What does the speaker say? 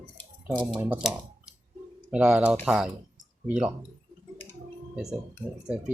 ต้องเอาไม้มาต่อ เวลาเราถ่าย Vlog ไปเซลฟี่